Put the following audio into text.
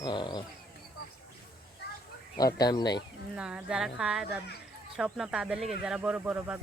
আর time নাই। না, যারা খায় তার স্বপ্ন তাদের লেগে, যারা বড় বড়।